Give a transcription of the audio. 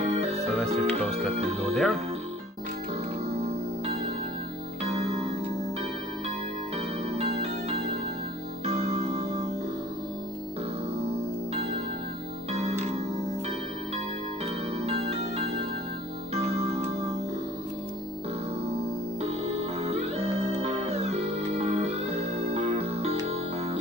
So I suppose that will go there.